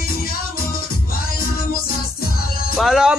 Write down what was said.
Bailamos.